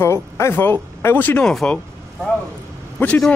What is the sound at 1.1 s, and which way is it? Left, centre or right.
Speech, left.